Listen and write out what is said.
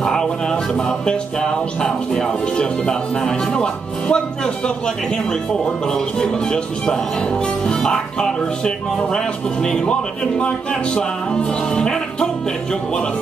I went out to my best gal's house. The hour was just about 9. You know, I wasn't dressed up like a Henry Ford, but I was feeling just as fine. I caught her sitting on a rascal's knee. Lord, I didn't like that sign. And I told that joker what I